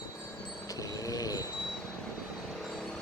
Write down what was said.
โอเค